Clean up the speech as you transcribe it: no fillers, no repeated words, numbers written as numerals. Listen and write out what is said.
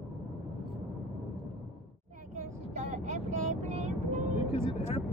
I can see the airplane, plane, plane. You can see the airplane.